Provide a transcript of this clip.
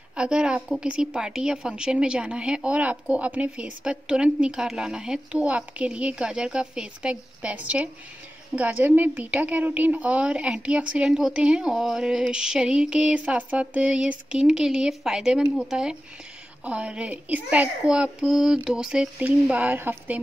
अगर आपको किसी पार्टी या फंक्शन में जाना है और आपको अपने फेस पर तुरंत निखार लाना है तो आपके लिए गाजर का face pack best है। गाजर में बीटा कैरोटीन और एंटीऑक्सीडेंट होते हैं और शरीर के साथ साथ ये स्किन के लिए फ़ायदेमंद होता है। और इस पैक को आप 2 से 3 बार हफ्ते।